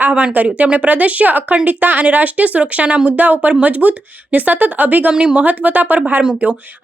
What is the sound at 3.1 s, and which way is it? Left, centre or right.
Speech, right.